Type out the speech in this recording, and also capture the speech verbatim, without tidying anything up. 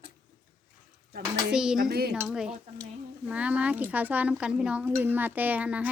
ซีนพี่น้องเลย มามากินข้าวเช้านำกันพี่น้องหืนมาแต่นะ.